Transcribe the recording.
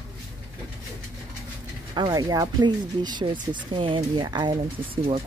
All right, y'all, please be sure to scan your items to see what